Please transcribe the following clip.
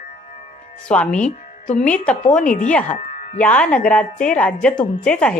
स्वामी, तुम्ही तपोनिधी आहात. या नगराचे राज्य तुमचेच आहे.